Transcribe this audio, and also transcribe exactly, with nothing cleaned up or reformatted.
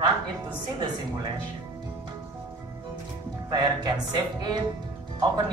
Run it to see the simulation. Player can save it, open.